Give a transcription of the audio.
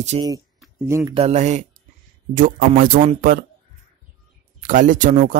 नीचे लिंक डाला है जो अमेज़ोन पर काले चनों का।